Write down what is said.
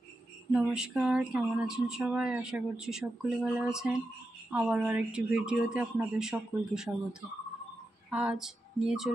নমস্কার, কেমন আছেন সবাই? আশা করছি সকলে ভালো আছেন। আবার আরেকটি ভিডিওতে আপনাদের সকলকে স্বাগত। আজ নিয়ে চলে